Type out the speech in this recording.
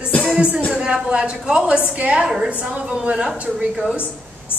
The citizens of Apalachicola scattered. Some of them went up to Rico's.